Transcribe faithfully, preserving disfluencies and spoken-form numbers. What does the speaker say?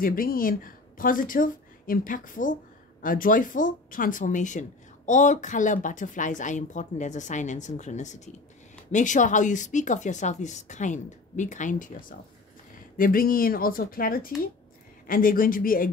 They're bringing in positive, impactful, uh, joyful transformation. All color butterflies are important as a sign and synchronicity. Make sure how you speak of yourself is kind. Be kind to yourself. They're bringing in also clarity, and they're going to be a